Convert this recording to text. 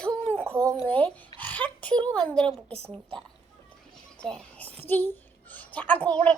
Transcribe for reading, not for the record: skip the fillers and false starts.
공을 하트로 만들어 보겠습니다. 자, 3. 자,